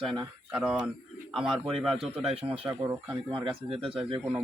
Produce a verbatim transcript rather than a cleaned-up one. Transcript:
চাই না, কারণ আমার পরিবার যতটাই সমস্যা করুক আমি তোমার কাছে যেতে চাই যে কোনো।